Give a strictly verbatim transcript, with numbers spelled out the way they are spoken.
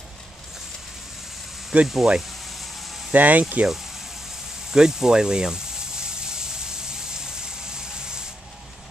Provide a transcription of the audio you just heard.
Good boy. Thank you. Good boy, Liam.